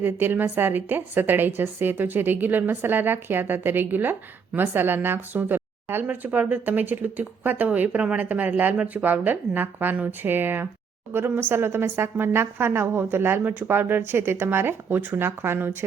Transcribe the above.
તે તેલમાં સારી રીતે સતળાઈ જશે. તો જે રેગ્યુલર મસાલા રાખ્યા હતા તે રેગ્યુલર મસાલા નાખશું. તો લાલ મરચું પાવડર તમે જેટલું તીખું ખાતા હોય એ પ્રમાણે તમારે લાલ મરચું પાવડર નાખવાનું છે. ગરમ મસાલો તમે શાકમાં નાખવાના હોવ તો લાલ મરચું પાવડર છે તે તમારે ઓછું નાખવાનું છે.